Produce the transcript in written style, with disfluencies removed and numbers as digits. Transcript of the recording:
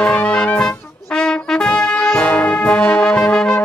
(no speech)